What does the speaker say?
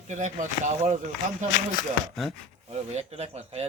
এক মাস খাওয়া হ্যাঁ? একটা এক মাস খাইয়া।